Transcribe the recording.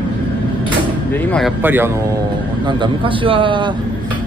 で、今やっぱりなんだ、昔は、